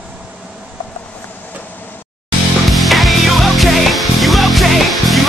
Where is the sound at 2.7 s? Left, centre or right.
Centre.